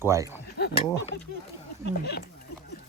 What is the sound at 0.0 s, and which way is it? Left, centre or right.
Speech, centre.